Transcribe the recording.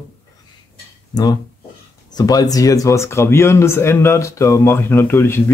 Ne? Sobald sich jetzt was Gravierendes ändert, da mache ich natürlich ein